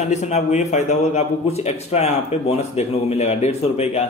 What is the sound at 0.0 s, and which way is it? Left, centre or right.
A man's voice, left.